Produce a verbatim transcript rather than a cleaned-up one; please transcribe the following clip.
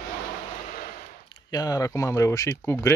Iar acum am reușit cu greu.